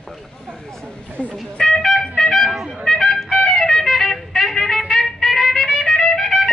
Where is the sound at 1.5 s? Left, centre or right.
Centre.